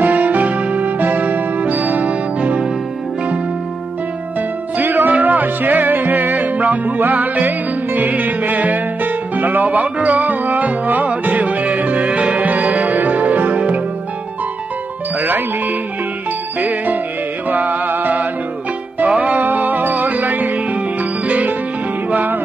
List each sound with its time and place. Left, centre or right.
0.0 s music: right
4.4 s music: right
15.1 s music: right